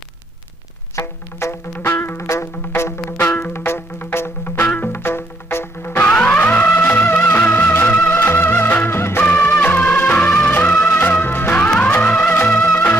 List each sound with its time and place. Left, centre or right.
0.9 s music: left
3.2 s music: left
4.5 s music: left
6.1 s music: left
9.2 s music: left
11.2 s music: left
11.7 s music: left